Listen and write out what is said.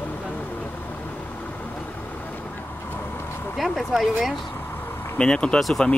Pues ya empezó a llover. Venía con toda su familia.